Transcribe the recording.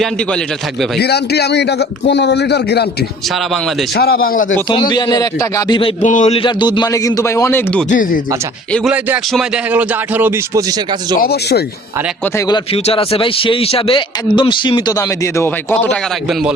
Guarantee কয় litre থাকবে ভাই? গ্যারান্টি আমি এটা 15 লিটার গ্যারান্টি। সারা বাংলাদেশ। সারা বাংলাদেশ। প্রথম বিয়ানের একটা গাভী ভাই 15 লিটার দুধ মানে কিন্তু ভাই অনেক দুধ। জি। আচ্ছা, এগুলাই তো এক সময় দেখা গেল যে 18, 20, 25-এর কাছে চলে যাবে। অবশ্যই। আর এক কথা এগুলার ফিউচার আছে ভাই, সেই হিসাবে একদম সীমিত দামে দিয়ে দেবো ভাই। কত টাকা রাখবেন বলেন?